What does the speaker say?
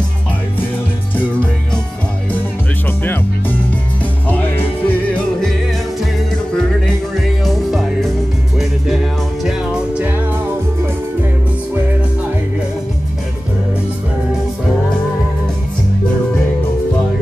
I fell into a ring of fire. Il chante bien en plus. I fell into the burning ring of fire. Went down, down, down, when the flames went higher. And it burns, burns, burns, the ring of fire.